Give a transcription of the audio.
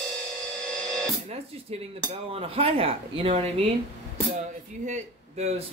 And that's just hitting the bell on a hi-hat, you know what I mean? So if you hit those